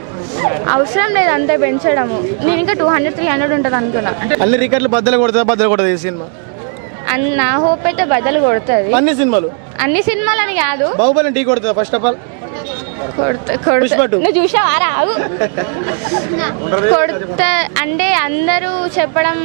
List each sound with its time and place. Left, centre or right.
0.3 s speech: right
13.1 s speech: right